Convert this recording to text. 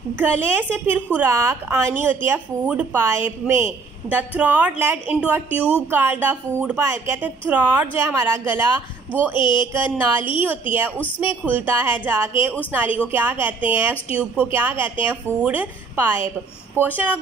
गले से फिर खुराक आनी होती है फूड पाइप में। The throat led into a tube called the food pipe. कहते हैं थ्रॉट जो है हमारा गला, वो एक नाली होती है, उसमें खुलता है जाके। उस नाली को क्या कहते हैं, उस ट्यूब को क्या कहते हैं? Food pipe. Portion of